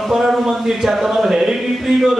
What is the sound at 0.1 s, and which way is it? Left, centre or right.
A man's voice, centre.